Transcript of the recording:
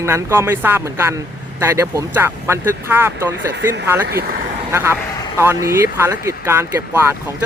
นั้นก็ไม่ทราบเหมือนกัน แต่เดี๋ยวผมจะบันทึกภาพจนเสร็จสิ้นภารกิจนะครับ ตอนนี้ภารกิจการเก็บกวาดของเจ้า